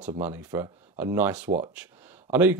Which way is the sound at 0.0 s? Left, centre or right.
Centre.